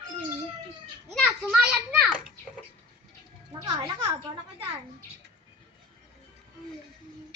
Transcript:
Ina, sumayad na. Laka, laka, bala ka dyan.